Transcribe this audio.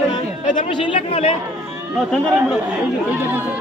ಧರ್ಮೇಶ್, ಇಲ್ಲ ಕಣಲೆ. ತಂದ್ರೆ ಬಿಡು.